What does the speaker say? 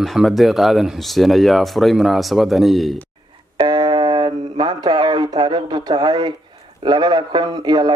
Maxamed Deeq Aadan Xuseen ayaa furay munaasabadani. Maanta oo ay taariikhdu tahay 2000.